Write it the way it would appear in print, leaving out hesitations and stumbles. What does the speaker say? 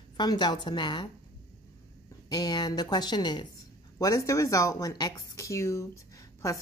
From DeltaMath. And the question is, what is the result when x cubed plus